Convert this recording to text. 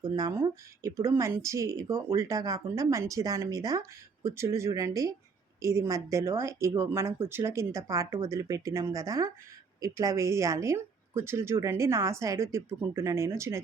కుందాము. ఇప్పుడు మంచి ఇగో ఉల్టా కాకుండా మంచి దాని మీద కుచ్చులు చూడండి. ఇది మధ్యలో ఇగో మనం కుచ్చులకి ఇంత పార్ట్ వదిలిపెట్టినాం కదా, ఇట్లా వేయాలి. కుచ్చులు చూడండి, నా సైడు తిప్పుకుంటున్నా నేను చిన్న.